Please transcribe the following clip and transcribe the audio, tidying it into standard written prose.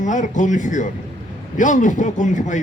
Konuşuyor. Yalnızca konuşmayı.